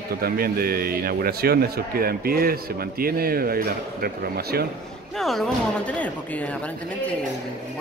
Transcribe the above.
También de inauguración, ¿eso queda en pie, se mantiene, hay la reprogramación? No, lo vamos a mantener porque aparentemente,